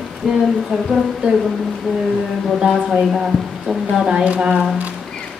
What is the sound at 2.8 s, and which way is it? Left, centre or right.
Speech, centre.